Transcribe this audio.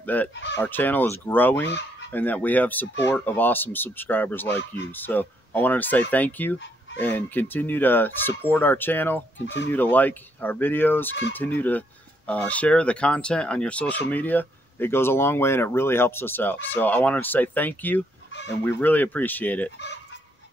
That our channel is growing and that we have support of awesome subscribers like you. So I wanted to say thank you and continue to support our channel, continue to like our videos, continue to share the content on your social media. It goes a long way and it really helps us out. So I wanted to say thank you, and we really appreciate it.